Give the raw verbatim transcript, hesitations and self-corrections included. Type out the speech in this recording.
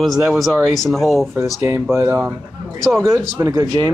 Was that was our ace in the hole for this game, but um, it's all good. It's been a good game.